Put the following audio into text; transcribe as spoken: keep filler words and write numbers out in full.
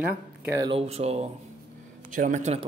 Che lo uso, ce lo metto nel.